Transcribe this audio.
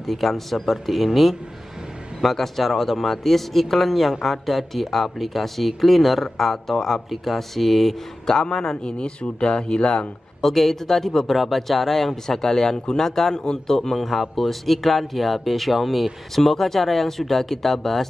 Perhatikan seperti ini, maka secara otomatis iklan yang ada di aplikasi cleaner atau aplikasi keamanan ini sudah hilang. Oke, itu tadi beberapa cara yang bisa kalian gunakan untuk menghapus iklan di HP Xiaomi. Semoga cara yang sudah kita bahas